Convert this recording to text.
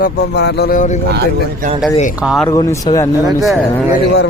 ఉంటది. కారు కొనిస్తుంది, అన్ని కొనిస్తుంది.